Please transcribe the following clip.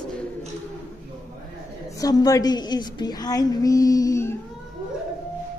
Somebody is behind me.